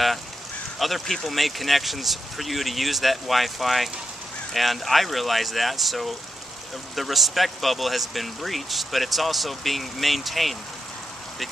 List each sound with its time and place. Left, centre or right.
0.7 s speech: centre